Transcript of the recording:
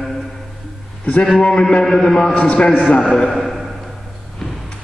Does everyone remember the Marks and Spencer's advert?